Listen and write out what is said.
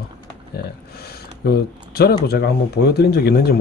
예. 그 전에도 제가 한번 보여드린 적이 있는지.